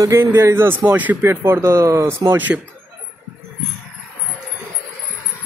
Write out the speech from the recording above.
Again, there is a small shipyard for the small ship.